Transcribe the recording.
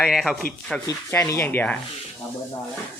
เนี่ยเขาคิดแค่นี้อย่างเดียวฮะ เราเบิร์ดนอนแล้ว